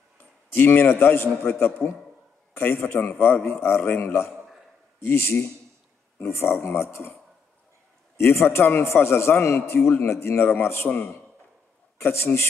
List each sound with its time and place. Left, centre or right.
0.2 s a man's voice: left
8.2 s a man's voice: left
12.0 s a man's voice: left